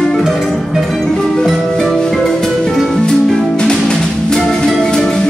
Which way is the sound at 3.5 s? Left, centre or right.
Centre.